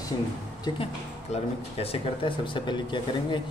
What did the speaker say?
ठीक है, colour mix कैसे करते हैं, सबसे पहले क्या करेंगे,